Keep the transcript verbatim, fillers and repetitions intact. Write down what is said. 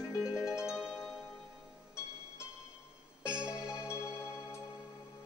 (no speech)